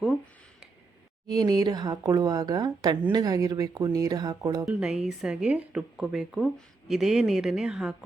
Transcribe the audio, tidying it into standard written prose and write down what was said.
ಈ ನೀರು ಹಾಕ್ಕೊಳ್ಳುವಾಗ ತಣ್ಣಗಾಗಿರಬೇಕು. ನೀರು ಹಾಕ್ಕೊಳ್ಳೋ ನೈಸಾಗಿ ರುಬ್ಕೋಬೇಕು. ಇದೇ ನೀರನ್ನೇ.